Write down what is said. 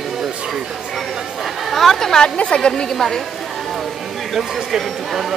The street. बाहर तो madness है गर्मी के मारे। Let's just get into one.